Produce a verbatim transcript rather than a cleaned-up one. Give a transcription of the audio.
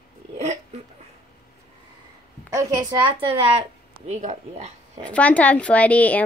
Yeah. Okay, so after that, we got, yeah. Funtime Freddy and